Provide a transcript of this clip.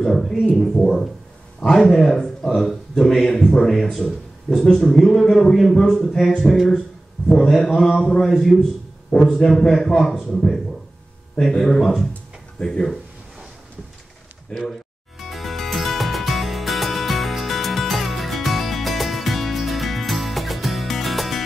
Are paying for. I have a demand for an answer. Is Mr. Mueller going to reimburse the taxpayers for that unauthorized use, or is the Democrat caucus going to pay for it? Thank you very much. Thank you. Anyone?